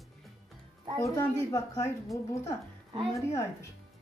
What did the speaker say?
Oradan değil bak, hayır, bu burada. Bunları yaydır.